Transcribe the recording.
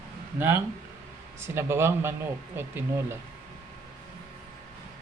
Ng sinabawang manok o tinola.